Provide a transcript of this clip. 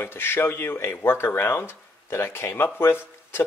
To show you a workaround that I came up with to